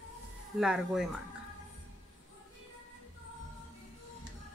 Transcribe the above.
Largo de manga.